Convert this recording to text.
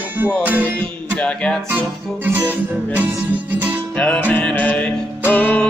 Un cuore di ragazzo, forse allora sì, t'amerei.